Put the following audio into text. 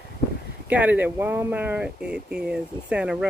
Got it at Walmart. It is a Santa Rosa.